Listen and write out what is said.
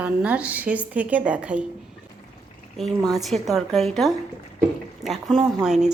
রান্নার শেষ থেকে দেখাই। এই মাছের তরকারিটা এখনও হয়নি।